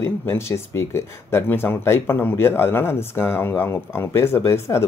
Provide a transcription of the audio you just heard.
When she speak. That means அவங்க type பண்ண முடியாது. அதனால அந்த அவங்க பேச பேச அது.